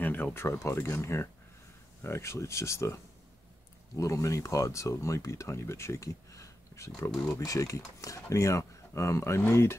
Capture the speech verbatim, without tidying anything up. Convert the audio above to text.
Handheld tripod again here. Actually, it's just a little mini pod, so it might be a tiny bit shaky. Actually, probably will be shaky. Anyhow, um, I made